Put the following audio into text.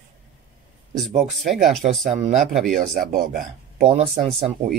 Zbog svega što sam napravio za Boga, ponosan sam u